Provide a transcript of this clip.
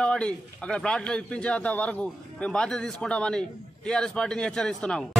అక్కడ ప్లాట్లు ఇప్పించేంత వరకు మేము బాధ్యత తీసుకుంటామని టీఆర్ఎస్ పార్టీని హెచ్చరిస్తున్నాము.